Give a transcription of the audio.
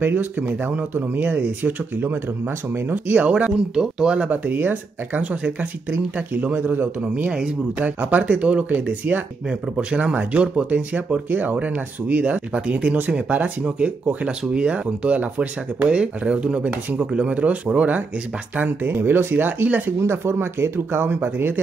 Que me da una autonomía de 18 kilómetros más o menos. Y ahora junto todas las baterías alcanzo a hacer casi 30 kilómetros de autonomía. Es brutal. Aparte de todo lo que les decía, me proporciona mayor potencia porque ahora en las subidas el patinete no se me para, sino que coge la subida con toda la fuerza que puede, alrededor de unos 25 kilómetros por hora. Es bastante velocidad. Y la segunda forma que he trucado mi patinete